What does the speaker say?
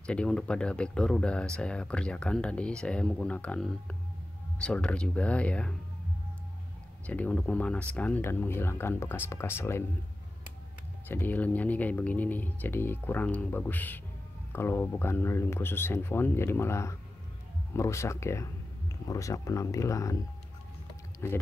Jadi untuk pada backdoor udah saya kerjakan tadi, saya menggunakan solder juga ya. Jadi untuk memanaskan dan menghilangkan bekas-bekas lem. Jadi lemnya nih kayak begini nih, jadi kurang bagus kalau bukan lem khusus handphone, jadi malah merusak ya, merusak penampilan. Nah, jadi